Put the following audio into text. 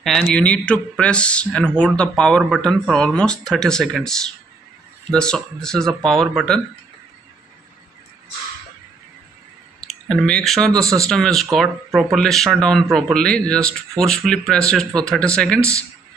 And you need to press and hold the power button for almost 30 seconds. This is the power button. And make sure the system is got properly shut down properly. Just forcefully press it for 30 seconds.